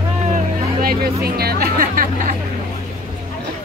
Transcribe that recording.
Glad you're seeing it.